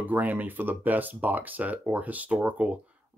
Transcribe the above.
Grammy for the best box set or historical